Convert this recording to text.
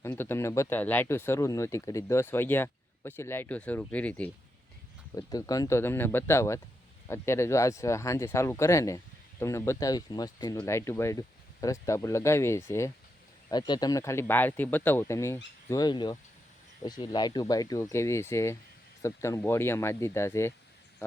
એમ તો તમને બતાવે, લાઇટો શરૂ જ નહોતી કરી, 10 વાગ્યા પછી લાઇટો શરૂ કરી હતી. તો કન તો તમને બતાવત. અત્યારે જો આજ સાંજે ચાલુ કરે ને તમને બતાવીશ મસ્તીનું લાઇટું બાઇટું રસ્તા પર લગાવીએ છે. અત્યારે તમને ખાલી બહારથી બતાવું, તમે જોઈ લો. પછી લાઇટું બાઇટું કેવી છે, સપ્તાહનું બોડિયા મારી દીધા છે.